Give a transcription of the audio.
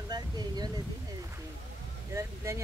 ¿Verdad que yo les dije que era el cumpleaños?